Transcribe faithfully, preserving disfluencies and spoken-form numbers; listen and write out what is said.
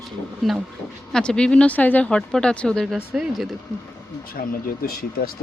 নাও। আচ্ছা, বিভিন্ন সাইজের হটপট আছে ওদের কাছে, এই যে দেখুন। সামনে যেহেতু শীত আসতে।